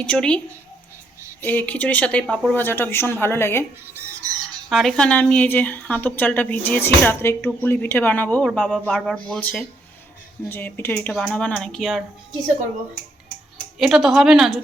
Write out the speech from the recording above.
খিচুড়ি, এই খিচুড়ির সাথে এই পাঁপড় ভাজাটা ভীষণ ভালো লাগে। আর এখানে আমি এই যে আতপ চালটা ভিজিয়েছি, রাত্রে একটু পুলি পিঠে বানাবো। ওর বাবা বারবার বলছে যে পিঠে পিঠে বানাবা না নাকি আর কিসে করবো? এটা তো হবে না।